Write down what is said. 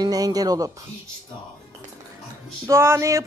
Engel olup. Doğa ne